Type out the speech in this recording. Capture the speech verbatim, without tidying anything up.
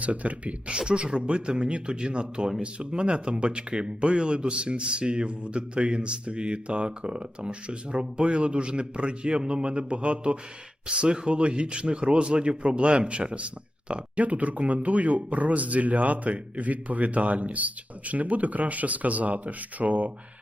Це терпіти. Що ж робити мені тоді натомість? От мене там батьки били до синців в дитинстві, так, там щось робили дуже неприємно, в мене багато психологічних розладів, проблем через них. Так. Я тут рекомендую розділяти відповідальність. Чи не буде краще сказати, що